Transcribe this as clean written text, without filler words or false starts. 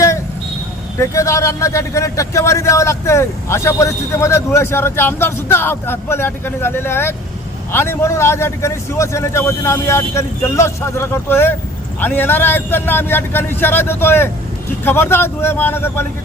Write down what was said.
ठेकेदारांना त्या ठिकाणी टक्केवारी द्यावी लागते. अशा परिस्थितीमध्ये धुळे शहराचे आमदार सुद्धा हतबल या ठिकाणी झालेले आहेत. आणि म्हणून आज या ठिकाणी शिवसेनेच्या वतीने आम्ही या ठिकाणी जल्लोष साजरा करतोय आणि येणाऱ्या आयुक्तांना आम्ही या ठिकाणी इशारा देतोय की खबरदार, धुळे महानगरपालिकेच्या.